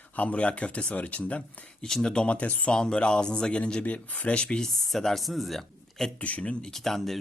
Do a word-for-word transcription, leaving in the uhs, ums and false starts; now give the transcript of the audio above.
Hamburger köftesi var içinde. İçinde domates, soğan, böyle ağzınıza gelince bir fresh bir his hissedersiniz ya. Et düşünün. İki tane de.